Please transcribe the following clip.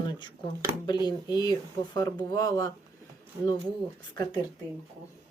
Блін, і пофарбувала нову скатертинку.